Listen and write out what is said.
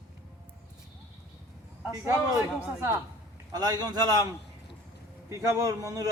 কি খবর? আসসালামু আলাইকুম চাচা। ওয়ালাইকুম সালাম। কি খবর মনুরা?